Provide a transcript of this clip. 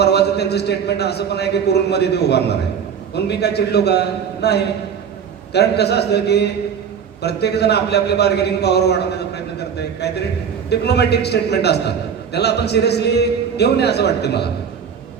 परवाचं त्यांचं स्टेटमेंट असं पण आहे की कुरुलमध्ये ते उभारणार आहे. पण मी काय चिडलो का? नाही. कारण कसं असतं की प्रत्येकजण आपले आपले बार्गेनिंग पॉवर वाढवण्याचा प्रयत्न करतंय. काहीतरी डिप्लोमॅटिक स्टेटमेंट असतात, त्याला आपण सिरियसली घेऊ नये असं वाटते मला.